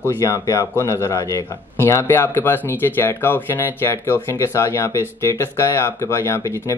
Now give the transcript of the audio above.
कुछ यहाँ पे आपको नजर आ जाएगा। यहाँ पे आपके पास नीचे चैट का ऑप्शन है, चैट के ऑप्शन के साथ यहाँ पे स्टेटस का है। आपके पास यहाँ पे जितने